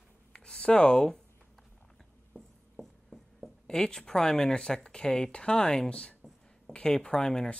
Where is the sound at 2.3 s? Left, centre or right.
Centre.